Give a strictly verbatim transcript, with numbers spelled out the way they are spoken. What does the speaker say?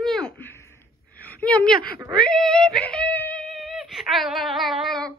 Meow. Meow, meow.